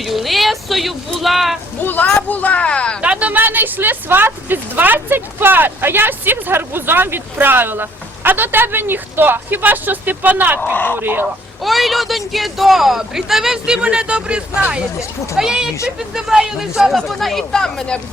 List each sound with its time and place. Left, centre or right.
0.0 s speech: centre
1.8 s speech: left
3.0 s speech: right
11.6 s speech: centre
17.1 s speech: centre